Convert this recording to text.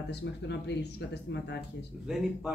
Μέχρι τον Απρίλιο στους καταστηματάρχες. Δεν υπάρχει.